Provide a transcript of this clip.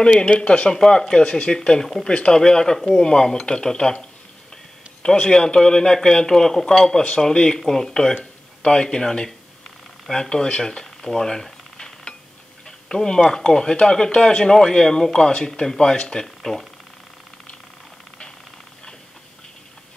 No niin, nyt tässä on paakkelsi sitten. Kupista on vielä aika kuumaa, mutta tosiaan toi oli näköjään tuolla, kun kaupassa on liikkunut toi taikina, niin vähän toiselta puolen tummahko. Ja tää on kyllä täysin ohjeen mukaan sitten paistettu.